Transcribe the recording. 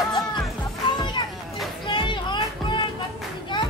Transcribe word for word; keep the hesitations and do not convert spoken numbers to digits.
Oh my God, it's very hard work, but you got